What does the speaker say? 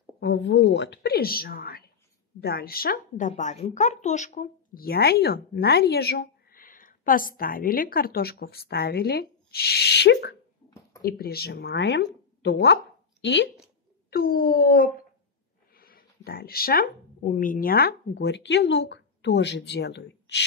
Вот, прижали. Дальше добавим картошку. Я ее нарежу. Поставили, картошку вставили. Чик. И прижимаем. Топ и топ. Дальше у меня горький лук. Тоже делаю.